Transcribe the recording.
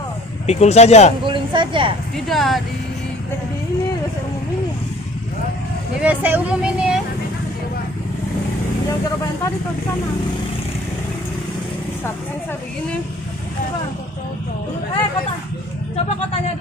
Pikul saja. Guling saja. Tidak, di ini WC umum ini. Di WC umum ini ya. Yang gerobak yang tadi tuh di sana. Saya begini. Coba. Coba kau tanya.